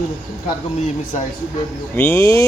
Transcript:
เข็มขัดก็มี ไม่ใส่ซื้อเบอร์เดียว มี